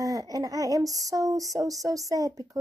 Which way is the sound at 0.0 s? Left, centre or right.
Right.